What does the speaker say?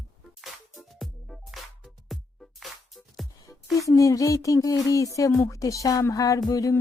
Dizinin reytingleri ise muhteşem. Her bölüm.